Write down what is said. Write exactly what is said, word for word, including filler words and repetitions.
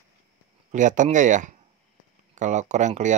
Kelihatan nggak ya? Kalau kurang kelihatan.